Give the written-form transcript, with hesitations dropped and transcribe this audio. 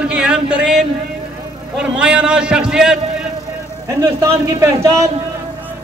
की अहम तरीन और मायानाज शख्सियत, हिंदुस्तान की पहचान।